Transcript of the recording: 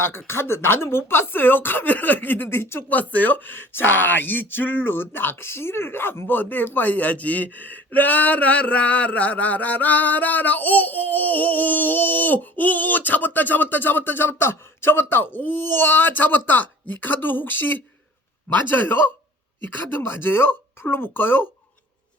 아까 카드 나는 못 봤어요. 카메라가 여기 있는데 이쪽 봤어요. 자, 이 줄로 낚시를 한번 해봐야지. 라라라라라라라라라. 오오오오오오, 잡았다 잡았다 잡았다 잡았다 잡았다. 우와, 잡았다. 이 카드 혹시 맞아요? 이 카드 맞아요? 풀어볼까요?